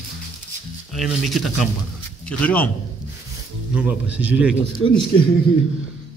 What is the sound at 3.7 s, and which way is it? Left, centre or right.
Speech, centre.